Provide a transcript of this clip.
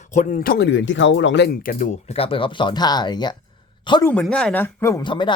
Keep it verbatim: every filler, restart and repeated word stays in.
คนช่องอื่นๆที่เขาลองเล่นกันดูนะครับเป็นเขาสอนท่าอย่างเงี้ยเขาดูเหมือนง่ายนะเมื่อผมทำไม่ได้